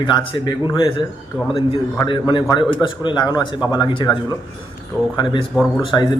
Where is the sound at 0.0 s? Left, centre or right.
Centre.